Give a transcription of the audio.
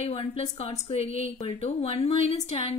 1 plus cot square A equal to 1 minus tan.